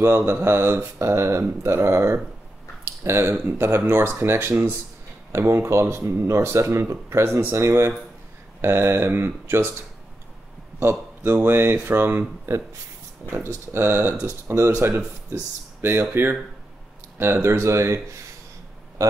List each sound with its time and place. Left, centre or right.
0.0 s speech: right
10.8 s a man's voice: right
13.7 s speech: right
15.8 s speech: right
19.0 s speech: right